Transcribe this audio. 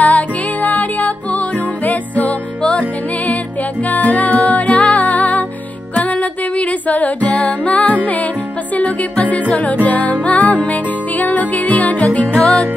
Que daría por un beso, por tenerte a cada hora. Cuando no te mire solo llámame, pase lo que pase solo llámame. Digan lo que digan, yo a ti no te